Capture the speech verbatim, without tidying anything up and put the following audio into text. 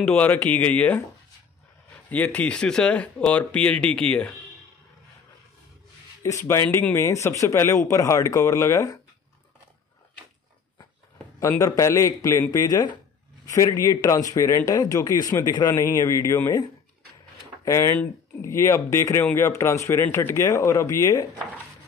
द्वारा की गई है। ये थीसिस है और पीएचडी की है। इस बाइंडिंग में सबसे पहले ऊपर हार्ड कवर लगा है, अंदर पहले एक प्लेन पेज है, फिर ये ट्रांसपेरेंट है जो कि इसमें दिख रहा नहीं है वीडियो में। एंड ये अब देख रहे होंगे, अब ट्रांसपेरेंट हट गया और अब ये।